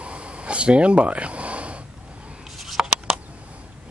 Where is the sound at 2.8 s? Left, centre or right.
Right.